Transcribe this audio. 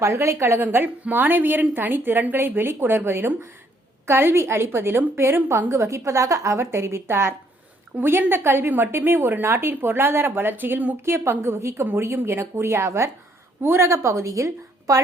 பல்கலைக்கழகங்கள் மாணவியரின் தனித்திறன்களை வெளிக்கொணர்வதிலும் கல்வி அளிப்பதிலும் பெரும் பங்கு வகிப்பதாக அவர் தெரிவித்தார். உயர்ந்த கல்வி மட்டுமே ஒரு நாட்டின் பொருளாதார வளர்ச்சியில் முக்கிய பங்கு வகிக்க முடியும் என கூறிய அவர், ஊரக பகுதியில்.